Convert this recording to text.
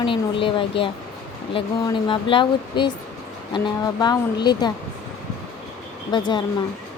ગોણીનું લેવા ગયા, એટલે ગોણીમાં બ્લાઉઝ પીસ અને આવા બાઉન લીધા બજારમાં.